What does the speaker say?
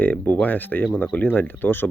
Буває, стаємо на коліна для того, щоб